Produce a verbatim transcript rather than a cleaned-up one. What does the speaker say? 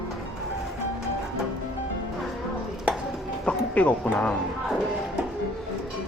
떡볶이가 없구나.